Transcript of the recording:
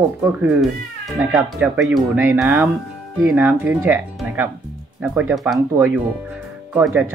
ก็คือนะครับจะไปอยู่ในน้ำที่น้ำชื้นแฉะนะครับแล้วก็จะฝังตัวอยู่ ก็จะ